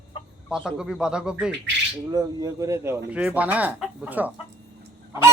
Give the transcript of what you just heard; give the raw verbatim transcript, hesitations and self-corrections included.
পাতাকপি, বাঁধাকপি এগুলো ইয়ে করে দেওয়া। ট্রে বানায়, বুঝছো?